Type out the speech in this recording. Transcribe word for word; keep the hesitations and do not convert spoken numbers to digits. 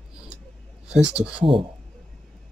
First of all,